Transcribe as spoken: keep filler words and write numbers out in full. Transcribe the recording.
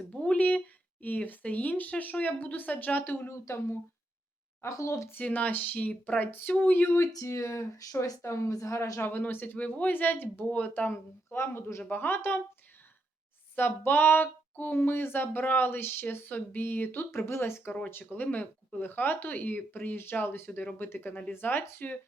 Цибулі і все інше, що я буду саджати у лютому. А хлопці наші працюють, е, щось там з гаража виносять, вивозять, бо там хламу дуже багато. Собаку ми забрали ще собі. Тут прибилась, коротше, коли ми купили хату і приїжджали сюди робити каналізацію.